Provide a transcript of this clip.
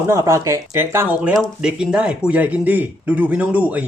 หน้าปลาแกะ แกะก้างออกแล้ว เด็กกินได้ ผู้ใหญ่กินดี ดูดูพี่น้องดู ไอ้